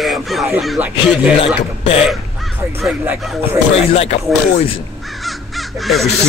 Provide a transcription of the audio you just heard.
Hidden like a bat. I pray like a poison. Every